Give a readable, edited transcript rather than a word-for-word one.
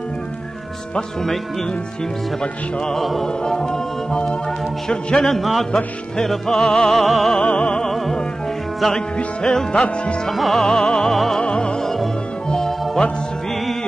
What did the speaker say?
Սպասում է ինձ իմ սևաչան, շրջել է նա դաշտերը վար, ծաղիկ հյուսել դարձիս համար, բացվի։